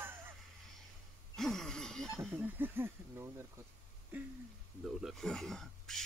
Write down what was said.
No narkotyk. No narkotyk.